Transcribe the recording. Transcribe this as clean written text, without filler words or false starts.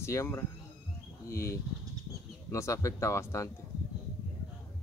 Siembra y nos afecta bastante.